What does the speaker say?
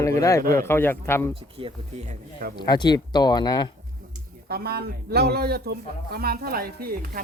เลยก็ได้เผื่อเขาอยากทำ เคลียร์พื้นที่ให้ ครับผม อาชีพต่อนะ ประมาณเราจะถมประมาณเท่าไหร่พี่?